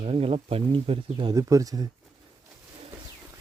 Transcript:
பாருங்க, எல்லாம் பண்ணி பறிச்சுது, அது பறிச்சுது.